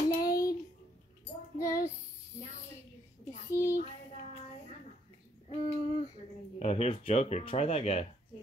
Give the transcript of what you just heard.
Blade. This, you see. Oh, here's Joker. Try that guy.